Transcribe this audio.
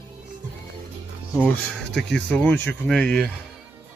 Ось такий салончик в неї.